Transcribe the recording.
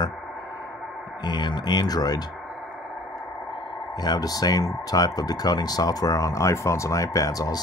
In Android. You have the same type of decoding software on iPhones and iPads also.